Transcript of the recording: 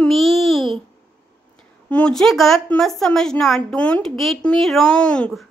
Me. मुझे गलत मत समझना। Don't get me wrong.